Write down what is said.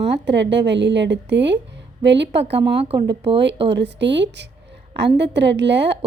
த்ரெட்டை வெளியில் எடுத்து வெளிப்பக்கமாக கொண்டு போய் ஒரு ஸ்டிச், அந்த த்ரெட்டில்.